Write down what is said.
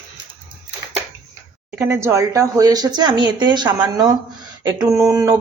এখানে জলটা হয়ে এসেছে, আমি এতে সামান্য একটু নুন।